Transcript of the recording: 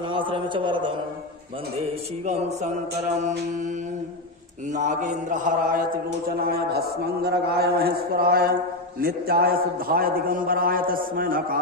आश्रम च वरदं वन्दे शिवं शङ्करम्। नागेन्द्रहराय त्रिलोचनाय भस्मङ्गरगाय महेश्वराय नित्याय शुद्धाय दिगंबराय तस्मै।